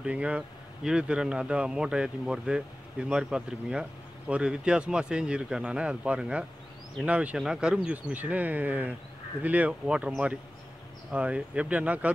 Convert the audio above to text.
ஓட்டுவீங்க, இழுத்திறன் அதான் மூட்டை ஏற்றி போகிறது, இது மாதிரி பார்த்துருப்பீங்க. ஒரு வித்தியாசமாக செஞ்சுருக்கேன் நான், அது பாருங்கள். என்ன விஷயம்னா, கரும்பு ஜூஸ் மிஷினு இதுலேயே ஓட்டுற மாதிரி. எப்படின்னா.